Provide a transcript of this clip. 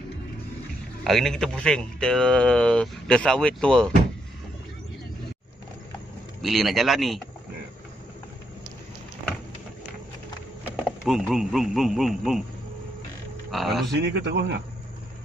Hari ni kita pusing, kita The Sawit Tour. Bila nak jalan ni? Boom boom boom boom boom boom. Lalu sini ke terus ke?